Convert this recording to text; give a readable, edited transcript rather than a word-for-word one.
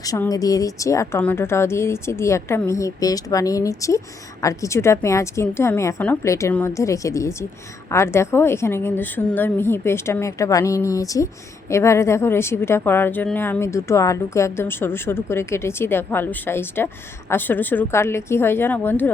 একসঙ্গে দিয়ে দিচ্ছি, আর টমেটোটাও দিয়ে দিচ্ছি। দিয়ে একটা মিহি পেস্ট বানিয়ে নিচ্ছি। আর কিছুটা পেঁয়াজ কিন্তু আমি এখনও প্লেটের মধ্যে রেখে দিয়েছি। আর দেখো এখানে কিন্তু সুন্দর মিহি পেস্ট আমি একটা বানিয়ে নিয়েছি। এবারে দেখো রেসিপিটা করার জন্য আমি দুটো আলুকে একদম সরু সরু করে কেটেছি। দেখো আলুর সাইজটা, আর সরু সরু কাটলে কি হয় জানো বন্ধুরা?